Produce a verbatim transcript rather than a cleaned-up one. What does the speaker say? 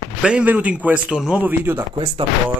Benvenuti in questo nuovo video da questa porta.